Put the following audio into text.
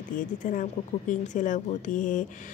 है। जिस तरह आपको कुकिंग से लव होती है।